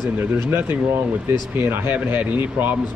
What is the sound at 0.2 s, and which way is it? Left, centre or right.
Speech, right.